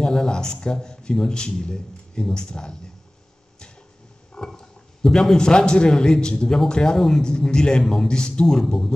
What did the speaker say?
All'Alaska fino al Cile e in Australia. Dobbiamo infrangere la legge, dobbiamo creare un dilemma, un disturbo.